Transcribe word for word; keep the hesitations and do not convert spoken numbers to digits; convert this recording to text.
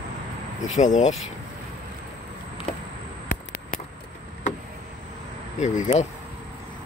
It fell off. Here we go.